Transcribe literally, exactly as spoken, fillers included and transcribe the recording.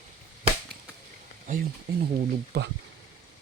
Ayun, ay nahulog pa.